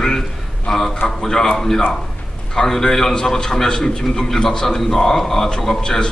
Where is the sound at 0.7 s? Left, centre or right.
Centre.